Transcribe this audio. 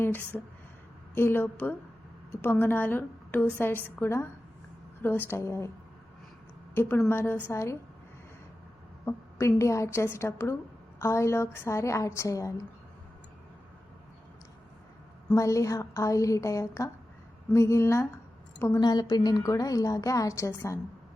Minutes. ఈలోపు పొంగనాలు 2 sides కూడా రోస్ట్ అయ్యాయి. ఇప్పుడు మరోసారి పిండి యాడ్ చేసేటప్పుడు ఆయిల్ ఒకసారి యాడ్ చేయాలి. మళ్ళీ ఆయిల్ హీట్ అయ్యాక మిగిలిన పొంగనాల పిండిని కూడా ఇలాగే యాడ్ చేశాను.